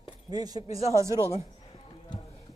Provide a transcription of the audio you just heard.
Büyük sürprize hazır olun.